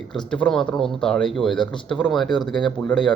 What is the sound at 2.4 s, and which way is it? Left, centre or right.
Speech, centre.